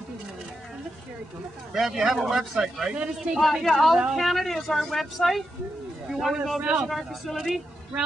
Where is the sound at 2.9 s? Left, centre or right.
Right.